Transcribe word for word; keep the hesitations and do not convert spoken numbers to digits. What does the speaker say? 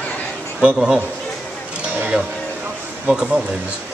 Welcome home. There you go. Welcome home, ladies.